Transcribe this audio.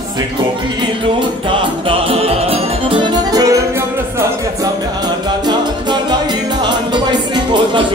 Sunt copilul tata, că mi-am lăsat viața mea, la la la la la, numai să-i pot.